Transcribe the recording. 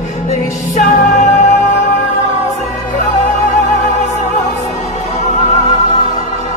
Les champs éclosent.